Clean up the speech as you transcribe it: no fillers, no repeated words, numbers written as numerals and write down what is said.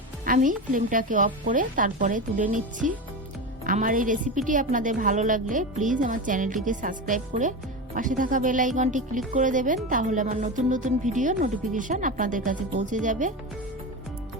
আমি ফ্লেমটাকে অফ করে তারপরে তুলে নিচ্ছি। আমার এই রেসিপিটি আপনাদের ভালো লাগলে প্লিজ আমার চ্যানেলটিকে সাবস্ক্রাইব করে পাশে থাকা বেল আইকনটি ক্লিক করে দেবেন, তাহলে আমার নতুন নতুন ভিডিও নোটিফিকেশান আপনাদের কাছে পৌঁছে যাবে।